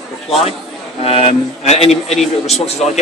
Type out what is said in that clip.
reply. And any responses I get.